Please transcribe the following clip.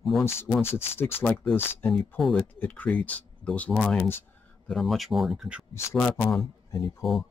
Once it sticks like this and you pull it, it creates those lines that are much more in control. You slap on and you pull.